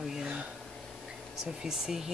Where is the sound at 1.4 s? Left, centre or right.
Centre.